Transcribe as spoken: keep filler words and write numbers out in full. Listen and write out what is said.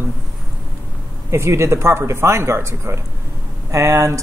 If you did the proper define guards, you could. And